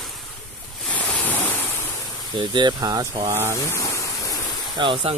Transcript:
姐姐爬船，要上。